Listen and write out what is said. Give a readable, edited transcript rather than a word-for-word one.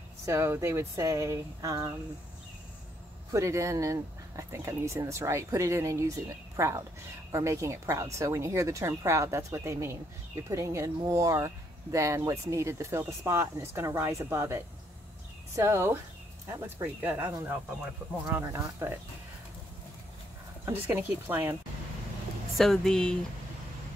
So they would say, put it in, and I think I'm using this right, put it in and using it proud, or making it proud. So when you hear the term proud, that's what they mean. You're putting in more than what's needed to fill the spot, and it's going to rise above it. So that looks pretty good. I don't know if I want to put more on or not, but I'm just going to keep playing. So the